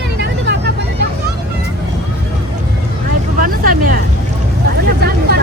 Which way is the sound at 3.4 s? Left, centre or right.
Right.